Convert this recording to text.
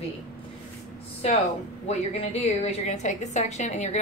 V. So what you're going to do is you're going to take the section and you're going